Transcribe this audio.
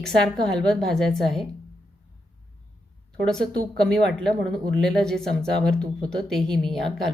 एकसारखं हलवत भाजायचं आहे. थोडंसं तूप कमी वाटलं म्हणून उरलेलं जे चमचाभर तूप होतं तेही मी यात घालून.